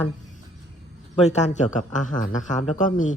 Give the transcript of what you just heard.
บริการเกี่ยวกับอาหารนะครับ แล้วก็มี